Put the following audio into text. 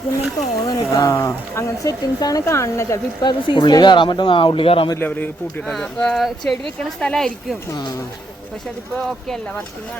തോന്നുന്നു കേട്ടോ. അങ്ങനെ സെറ്റിങ്സ് ആണ് കാണുന്നത്. ചിലപ്പോ ഇപ്പൊ അത് സീസൺ. ഉള്ളി കയറാൻ പറ്റും. ആ, ഉള്ളി കയറാൻ പറ്റില്ല, അവര് പൂട്ടിയിട്ടൊക്കെ. അപ്പൊ ചെടി വെക്കണ സ്ഥലമായിരിക്കും. പക്ഷെ അതിപ്പോ ഓക്കെ അല്ല, വർക്കിംഗ്.